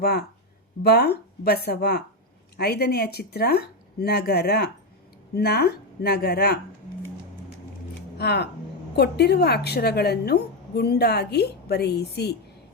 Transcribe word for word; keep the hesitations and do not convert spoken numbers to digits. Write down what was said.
ಬ ಬಸವ. ಐದನೆಯ ಚಿತ್ರ ನಗರ, ನ ನಗರ. ಆ ಕೊಟ್ಟಿರುವ ಅಕ್ಷರಗಳನ್ನು ಗುಂಡಾಗಿ ಬರೆಯಿಸಿ.